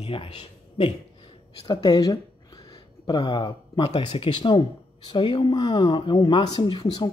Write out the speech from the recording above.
Reais. Bem, estratégia para matar essa questão, isso aí é um máximo de função.